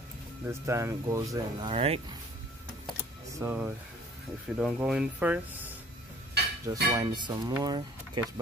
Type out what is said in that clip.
This time it goes in. Alright, so if you don't go in first, just wind it some more, catch.